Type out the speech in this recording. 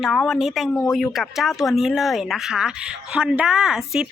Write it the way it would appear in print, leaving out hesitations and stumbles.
เนาะวันนี้แตงโมอยู่กับเจ้าตัวนี้เลยนะคะ Honda City.